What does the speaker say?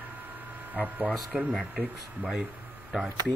A Pascal matrix by typing.